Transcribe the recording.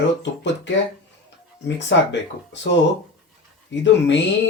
ತುಪ್ಪಕ್ಕೆ ಮಿಕ್ಸ್ ಆಗಬೇಕು. ಸೊ ಇದು.